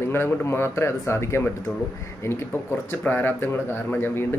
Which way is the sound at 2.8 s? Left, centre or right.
Left.